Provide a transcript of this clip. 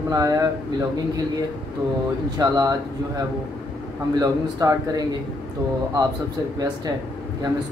बनाया व्लॉगिंग के लिए। तो इंशाल्लाह आज जो है वो हम व्लॉगिंग स्टार्ट करेंगे। तो आप सबसे रिक्वेस्ट है कि हमें।